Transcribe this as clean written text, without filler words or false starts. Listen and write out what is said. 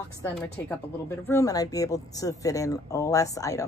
Then would take up a little bit of room and I'd be able to fit in less items.